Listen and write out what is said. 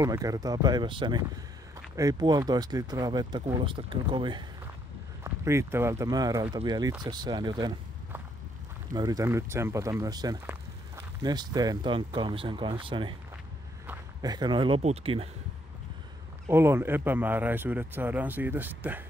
Kolme kertaa päivässä, niin ei 1,5 litraa vettä kuulosta kyllä kovin riittävältä määrältä vielä itsessään, joten mä yritän nyt tsempata myös sen nesteen tankkaamisen kanssa, niin ehkä noin loputkin olon epämääräisyydet saadaan siitä sitten.